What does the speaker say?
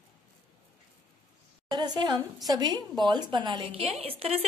तरह से हम सभी बॉल्स बना लेंगे। इस तरह से।